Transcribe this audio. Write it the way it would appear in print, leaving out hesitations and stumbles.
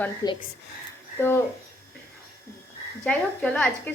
Cornflakes. তো যাই হোক, চলো আজকে।